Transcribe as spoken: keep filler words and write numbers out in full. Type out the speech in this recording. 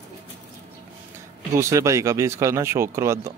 दूसरे भाई का भी इसका ना शौक करवा।